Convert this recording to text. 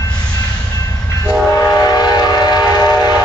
(no speech)